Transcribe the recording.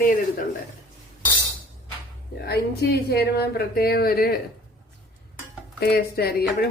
ചെയ്തെടുത്തുണ്ട്. ഇഞ്ചി ചേരുമ്പോൾ പ്രത്യേക ഒരു ടേസ്റ്റ് ആയിരിക്കും. അപ്പോഴും.